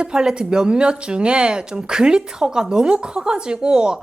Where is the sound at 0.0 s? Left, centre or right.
Centre.